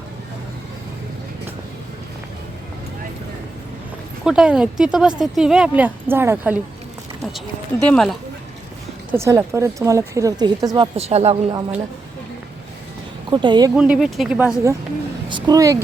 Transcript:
कुठं आहे? तिथं बसते ती वे आपल्या झाडाखाली. अच्छा, दे मला. तर चला, परत तुम्हाला फिरवते. इथंच वापस यायला लागलो आम्हाला. कुठं आहे? एक गुंडी भेटली की बास ग. स्क्रू एक.